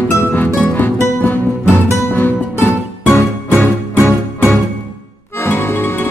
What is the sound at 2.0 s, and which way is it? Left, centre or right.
Music, left.